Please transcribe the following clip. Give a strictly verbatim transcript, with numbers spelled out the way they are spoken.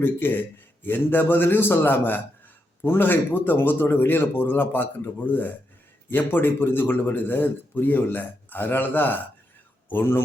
கேள்விக்கு எந்த பதிலையும் சொல்லாமல் புன்னகை பூத்த முகத்தோடு வெளியில் போகிறதெல்லாம் பார்க்கின்ற பொழுது எப்படி புரிந்து கொள்ள வேண்டியது புரியவில்லை. அதனால தான் ஒன்றும்.